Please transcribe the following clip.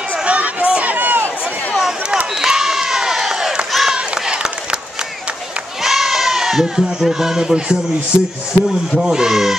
The tackle by number 76, Dylan Carter.